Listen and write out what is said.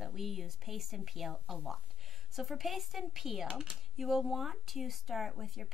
That we use paste and peel a lot. So for paste and peel, you will want to start with your